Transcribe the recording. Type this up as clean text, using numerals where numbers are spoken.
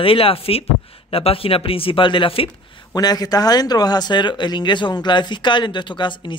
De la AFIP, la página principal de la AFIP. Una vez que estás adentro vas a hacer el ingreso con clave fiscal, entonces tocas iniciar.